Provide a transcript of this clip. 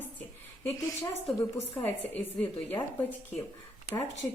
Які часто випускаються із виду як батьків, так чи